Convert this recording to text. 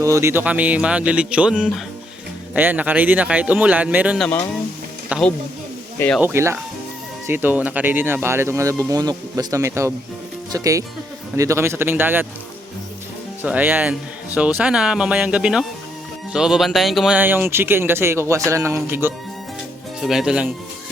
So dito kami maglilitsyon. Ayan, naka-ready na kahit umulan, meron namang tahob. Kaya okay la. So ito, naka-ready na. Bahala itong nga bumunok. Basta may tahob. It's okay. Nandito kami sa tabing dagat. So ayan. So sana mamayang gabi, no? So babantayan ko muna yung chicken kasi kukuha sila ng higot. So ganito lang.